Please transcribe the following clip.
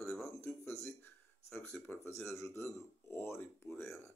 Levar, não tem o que fazer. Sabe o que você pode fazer ajudando? Ore por ela.